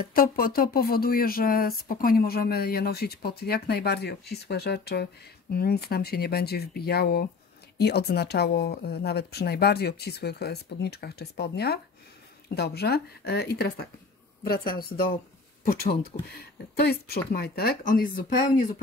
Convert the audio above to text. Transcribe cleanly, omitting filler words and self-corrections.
To powoduje, że spokojnie możemy je nosić pod jak najbardziej obcisłe rzeczy, nic nam się nie będzie wbijało i odznaczało nawet przy najbardziej obcisłych spódniczkach czy spodniach. Dobrze, i teraz tak, wracając do początku. To jest przód majtek, on jest zupełnie, zupełnie